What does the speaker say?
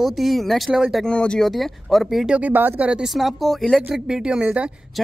बहुत ही next level technology होती है। और पीटीओ की बात करें तो इसमें आपको इलेक्ट्रिक पीटीओ मिलता है।